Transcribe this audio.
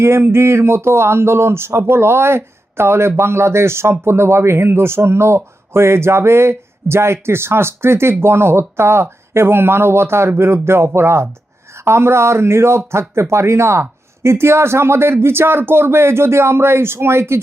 বিএমডির মতো আন্দোলন সফল হয়, তাহলে বাংলাদেশ সম্পূর্ণভাবে হিন্দু শূন্য হয়ে যাবে, যা একটি সাংস্কৃতিক গণহত্যা এবং মানবতার বিরুদ্ধে অপরাধ। আমরা আর নীরব থাকতে পারি না। ইতিহাস আমাদের বিচার করবে যদি আমরা এই সময় কিছু।